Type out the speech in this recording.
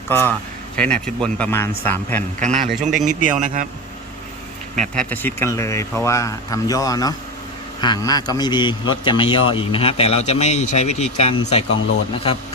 ก็ใช้แหนบชุดบนประมาณ 3 แผ่นข้างหน้าเหลือช่วงเด้งนิดเดียวนะครับ แหนบแทบจะชิดกันเลย เพราะว่าทำย่อเนาะ ห่างมากก็ไม่ดีรถจะไม่ย่ออีกนะฮะแต่เราจะไม่ใช้วิธีการใส่กล่องโหลดนะครับ